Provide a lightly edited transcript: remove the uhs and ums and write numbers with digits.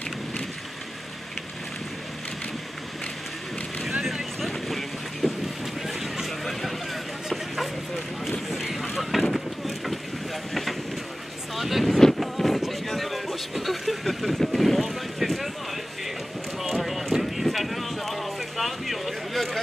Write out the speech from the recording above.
Hoş bulduk. Oradan keser mi abi şeyi? İçeriden alsak daha mı iyi olur?